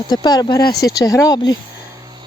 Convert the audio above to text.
А тепер бере січе граблі.